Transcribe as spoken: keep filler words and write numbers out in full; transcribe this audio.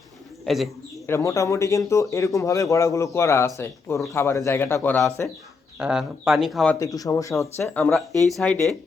এই যে এটা মোটামুটি কিন্তু এরকমভাবে গড়াগুলো করা আছে, গরুর খাবারের জায়গাটা করা আছে। পানি খাওয়াতে একটু সমস্যা হচ্ছে। আমরা এই সাইডে।